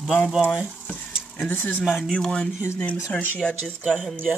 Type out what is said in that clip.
Bonbon. And this is my new one. His name is Hershey. I just got him yesterday.